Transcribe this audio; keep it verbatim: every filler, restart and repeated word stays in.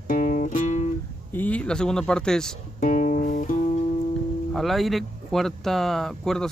Y la segunda parte es al aire, cuarta cuerda.